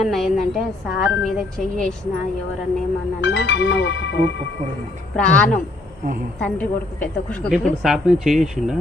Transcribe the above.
అన్న ఏంటంటే సారు మీద చెయ్యి వేసిన ఎవరన్నా ఏమన్నా అన్న ఒప్పుకోడు. ప్రాణం తండ్రి కొడుకు పెద్ద కొడుకు. ఇప్పుడు సార్ మీద చేసిండా?